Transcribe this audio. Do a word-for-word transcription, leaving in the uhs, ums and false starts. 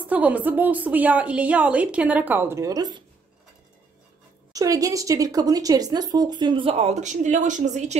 Tavamızı bol sıvı yağ ile yağlayıp kenara kaldırıyoruz. Şöyle genişçe bir kabın içerisine soğuk suyumuzu aldık. Şimdi lavaşımızı içerisine